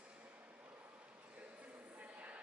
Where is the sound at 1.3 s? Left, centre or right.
Right.